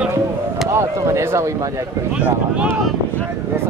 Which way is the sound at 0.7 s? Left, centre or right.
Right.